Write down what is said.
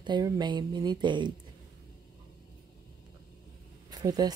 They remained many days. For thus.